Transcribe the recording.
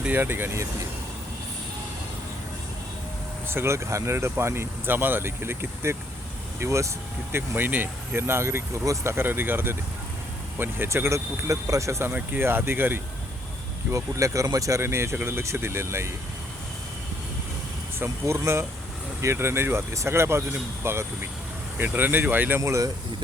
या ठिकाणी येते. सगळं घाणेरडं पाणी जमा झाले. गेले कित्येक दिवस, कित्येक महिने हे नागरिक रोज तक्रारी करतात, पण ह्याच्याकडं कुठल्याच प्रशासना की अधिकारी किंवा कुठल्या कर्मचाऱ्याने याच्याकडे लक्ष दिलेलं नाही आहे. संपूर्ण हे ड्रेनेज वाहते. सगळ्या बाजूने बघा तुम्ही, हे ड्रेनेज वाहिल्यामुळं.